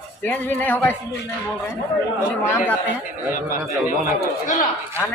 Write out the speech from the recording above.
Change भी नहीं होगा इसलिए नहीं बोल रहे हैं। चलिए वहाँ जाते हैं।